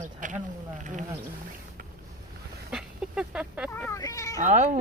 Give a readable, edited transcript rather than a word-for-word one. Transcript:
잘하는구나. 아우.